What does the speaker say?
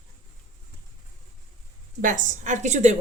ব্যাস, আর কিছু দেব।